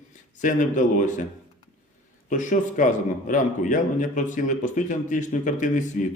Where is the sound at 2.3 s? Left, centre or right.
Left.